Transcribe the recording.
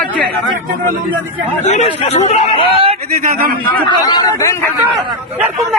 পুলিশকে শুধরাবে। এরকম।